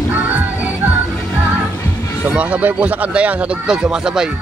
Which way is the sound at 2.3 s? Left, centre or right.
Centre.